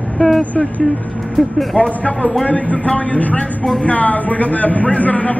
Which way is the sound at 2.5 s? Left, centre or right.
Left.